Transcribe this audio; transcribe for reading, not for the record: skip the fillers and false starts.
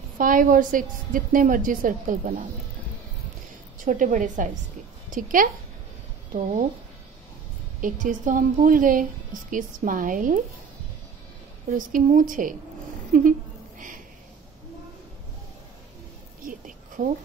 5 और 6 जितने मर्जी सर्कल बना लें, छोटे बड़े साइज के, ठीक है। तो एक चीज़ तो हम भूल गए, उसकी स्माइल और उसकी मूछें। ये देखो।